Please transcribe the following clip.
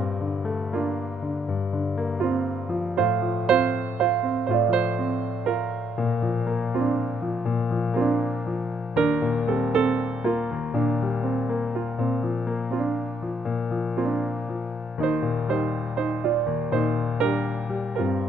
(no speech)